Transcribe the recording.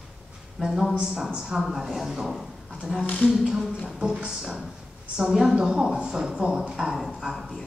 Men någonstans handlar det ändå om att den här fyrkantiga boxen som vi ändå har för vad är ett arbete.